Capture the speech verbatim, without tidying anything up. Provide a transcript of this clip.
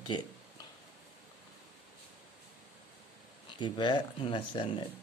တစ်ဒီဘက်နှစ်ဆယ့်